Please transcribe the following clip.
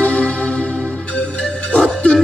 어떤.